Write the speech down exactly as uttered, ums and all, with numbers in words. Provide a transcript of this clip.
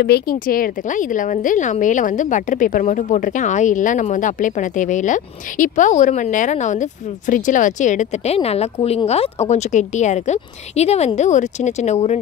Baking tray எடுத்துக்கலாம். இதில் வந்து நான் மேலே வந்து பட்டர் பேப்பர் மட்டும் போட்டிருக்கேன். ஆயிலெலாம் நம்ம வந்து அப்ளை பண்ண தேவையில்லை. இப்போ ஒரு மணி நேரம் நான் வந்து ஃப்ரிட்ஜில் வச்சு எடுத்துட்டேன். நல்லா கூலிங்காக கொஞ்சம் கெட்டியாக இருக்குது. இதை வந்து ஒரு சின்ன சின்ன உருண்டை.